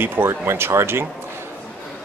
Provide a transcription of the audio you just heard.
Port when charging.